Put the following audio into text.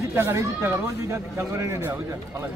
টাকার এই টাকার ওই দুইটা খেয়াল করে নিয়ে ওই।